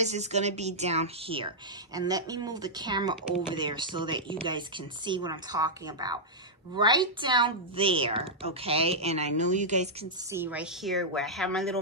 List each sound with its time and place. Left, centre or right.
0.0 s a woman's voice: centre
10.3 s a woman's voice: centre